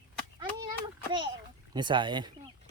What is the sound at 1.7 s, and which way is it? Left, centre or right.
Speech, centre.